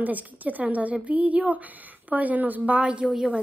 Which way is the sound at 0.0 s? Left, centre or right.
Right.